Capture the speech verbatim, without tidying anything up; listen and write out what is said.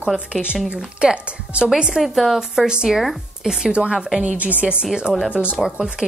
Qualification you'll get. So basically the first year, if you don't have any G C S Es, O levels or qualifications,